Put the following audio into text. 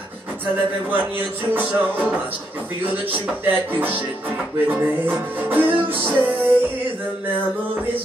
You tell everyone you do so much. You feel the truth that you should be with me. You say the memories.